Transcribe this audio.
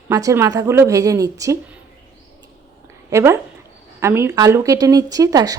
মাছের মাথাগুলো ভেজে নিচ্ছি। এবার আমি আলু কেটে নিচ্ছি, তার।